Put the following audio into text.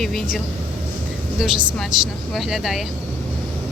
Відділ. Дуже смачно виглядає.